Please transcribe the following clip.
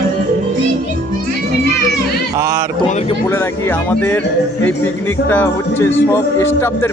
আর তোমাদেরকে বলে রাখি, আমাদের এই পিকনিকটা হচ্ছে সব স্টাফদের।